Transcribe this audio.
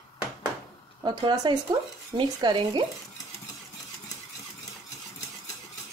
और थोड़ा सा इसको मिक्स करेंगे।